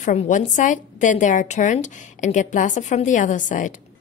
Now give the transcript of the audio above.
From one side, then they are turned and get blasted from the other side.